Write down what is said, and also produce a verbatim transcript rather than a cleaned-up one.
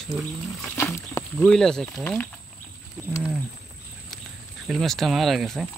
গুইল আছে একটা, হ্যাঁ, শোল মাছটা মারা গেছে।